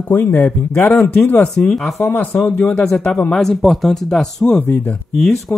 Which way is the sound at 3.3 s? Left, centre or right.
Centre.